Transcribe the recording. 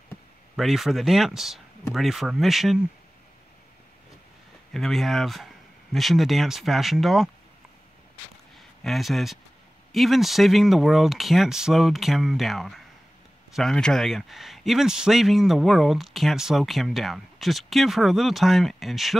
Ready for the dance, ready for a mission. And then we have Mission the Dance Fashion Doll. And it says, even saving the world can't slow Kim down. So let me try that again. Even saving the world can't slow Kim down. Just give her a little time and she'll